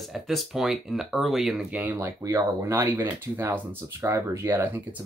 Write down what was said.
At this point, in the early in the game like we are, we're not even at 2,000 subscribers yet. I think it's